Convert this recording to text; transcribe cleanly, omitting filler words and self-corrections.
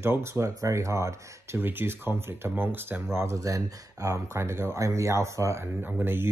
Dogs work very hard to reduce conflict amongst them rather than kind of go, I'm the alpha and I'm going to